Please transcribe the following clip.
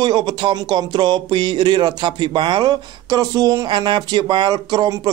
ឧបត្ថម្ភគាំទ្រពីរាជរដ្ឋាភិបាល ក្រសួងអាណាព្យាបាល ក្រុមប្រ